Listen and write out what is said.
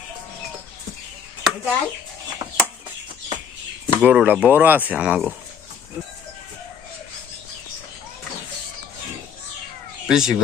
গরুটা বড় আছে আমাগো। বেশি।